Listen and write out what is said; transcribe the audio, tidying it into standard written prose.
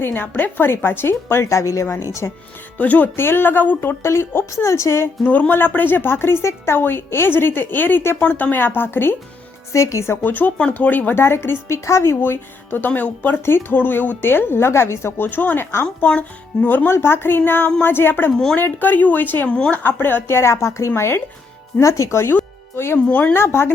આપણે ફરી પાછી પલટાવી લેવાની છે. તો જો, તેલ લગાવવું ટોટલી ઓપ્શનલ છે. નોર્મલ આપણે જે ભાખરી શેકતા હોય એ જ રીતે, એ રીતે પણ તમે આ ભાખરી શેકી શકો છો, પણ થોડી વધારે ક્રિસ્પી ખાવી હોય તો તમે ઉપરથી થોડું એવું તેલ લગાવી શકો છો. અને આમ પણ નોર્મલ ભાખરીનામાં જે આપણે મોણ એડ કર્યું હોય છે, એ મોણ આપણે અત્યારે આ ભાખરીમાં એડ નથી કર્યું, તો એ મોણના ભાગ.